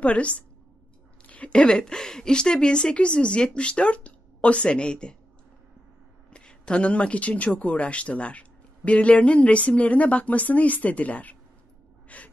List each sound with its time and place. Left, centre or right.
0.0 s speech: left
6.3 s speech: centre
12.1 s gasp: left